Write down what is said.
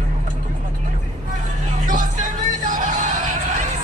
ちょっとコマント。